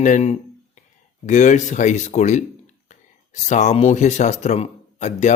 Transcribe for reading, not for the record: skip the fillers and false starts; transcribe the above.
Girls ഹൈസ്കൂളിൽ സാമൂഹ്യശാസ്ത്രം.